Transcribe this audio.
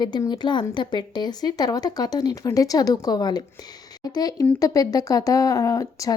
నైవేద్యం ఇట్లా అంతా పెట్టేసి తర్వాత కథ అనేటువంటిది చదువుకోవాలి. అయితే ఇంత పెద్ద కథ.